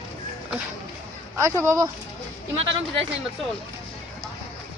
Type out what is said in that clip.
Acha, baba. Ima ta dong bidaise, ima chol.